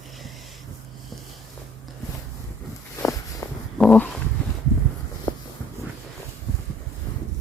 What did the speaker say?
โอ้